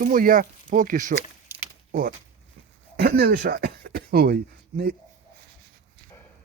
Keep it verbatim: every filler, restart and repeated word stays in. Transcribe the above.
Тому я поки що от, не лишаю. Ой, не.